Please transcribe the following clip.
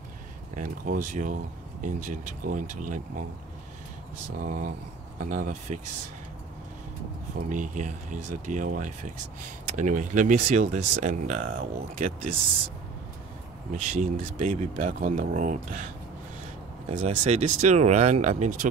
and cause your engine to go into limp mode. So another fix for me here is a DIY fix. Anyway, let me seal this and we'll get this machine, this baby, back on the road. As I said, it still ran. I mean, it took